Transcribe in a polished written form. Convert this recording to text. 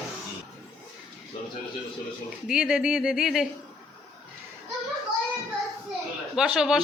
দিয়ে দে, দিয়ে দে, দিয়ে দে। বসো বসো।